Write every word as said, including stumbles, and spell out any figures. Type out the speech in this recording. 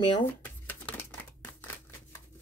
Mail.